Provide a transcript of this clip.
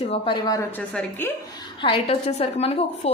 శివపరివార్ వచ్చేసరికి హైట్ వచ్చేసరికి మనకి ఒక 4